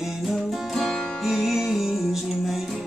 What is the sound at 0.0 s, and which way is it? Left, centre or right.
Music, centre.